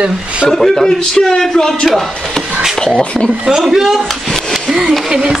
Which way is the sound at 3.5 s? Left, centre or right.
Centre.